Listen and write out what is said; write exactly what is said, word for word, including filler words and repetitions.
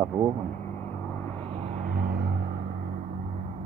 Gravou, mano.